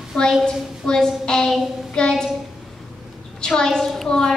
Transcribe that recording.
White was a good choice for.